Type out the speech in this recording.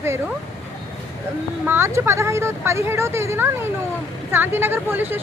పేరు. మార్చి 17వ తేదీన నేను శాంతినగర్ పోలీస్ స్టేషన్.